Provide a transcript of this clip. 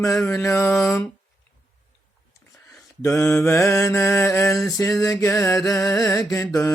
Mevlam. Dövene elsiz gerek.